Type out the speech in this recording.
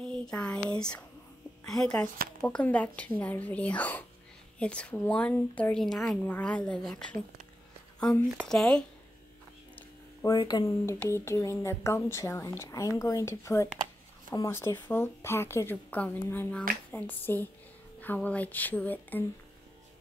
Hey guys, welcome back to another video. It's 1:39 where I live actually. Today we're going to be doing the gum challenge. I am going to put almost a full package of gum in my mouth and see how will I chew it. And